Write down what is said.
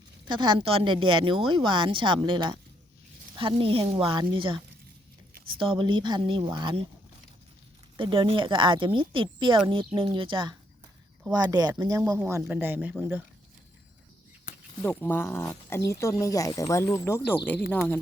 ถ้าทานตอนแดดๆนี่โอ้ยหวานฉ่ำเลยล่ะ พันธุ์นี้แห่งหวานอยู่จ้ะ สตรอเบอรี่พันธุ์นี้หวาน แต่เดี๋ยวนี้ก็อาจจะมีติดเปรี้ยวนิดนึงอยู่จ้ะ เพราะว่าแดดมันยังบ่ฮ้อนปานใดไหมเบิ่งเด้อ ดกมาก อันนี้ต้นไม่ใหญ่แต่ว่าลูกดกๆเด้พี่น้องเห็น